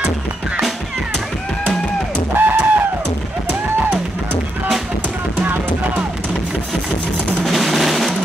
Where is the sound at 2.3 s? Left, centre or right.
Right.